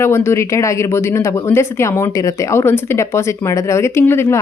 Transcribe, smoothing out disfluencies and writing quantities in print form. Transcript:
ಒಂದು ರಿಟೈರ್ಡ್ ಆಗಿರ್ಬೋದು, ಇನ್ನೊಂದು ಆಗ್ಬೋದು, ಒಂದೇ ಸತಿ ಅಮೌಂಟ್ ಇರುತ್ತೆ. ಅವ್ರು ಒಂದ್ಸತಿ ಡೆಪಾಸಿಟ್ ಮಾಡಿದ್ರೆ ಅವರಿಗೆ ತಿಂಗಳು ತಿಂಗಳು.